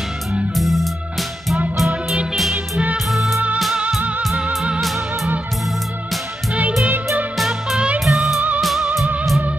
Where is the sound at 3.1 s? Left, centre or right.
Centre.